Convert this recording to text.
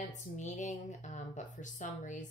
Meeting, but for some reason.